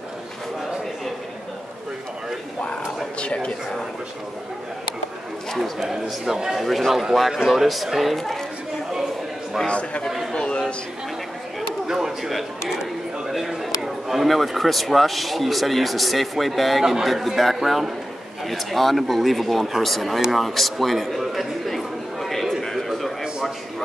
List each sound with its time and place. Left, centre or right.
5.6 s a man's voice: centre
6.6 s a man's voice: centre
9.7 s speech: left
10.3 s a sound: left
11.9 s a man's voice: centre
20.2 s a sound: centre